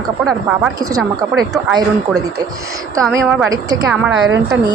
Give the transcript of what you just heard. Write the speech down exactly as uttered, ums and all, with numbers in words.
কাপড় আর বাবার কিছু জামা কাপড় একটু আয়রন করে দিতে। তো আমি আমার বাড়ির থেকে আমার আয়রনটা নিয়ে।